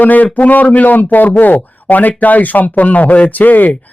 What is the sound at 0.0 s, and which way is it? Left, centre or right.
Speech, left.